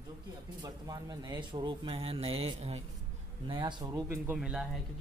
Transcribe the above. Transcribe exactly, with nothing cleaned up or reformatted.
जो कि अभी वर्तमान में नए स्वरूप में है, नए नया स्वरूप इनको मिला है, क्योंकि।